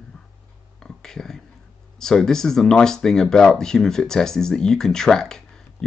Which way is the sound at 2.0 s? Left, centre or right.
Centre.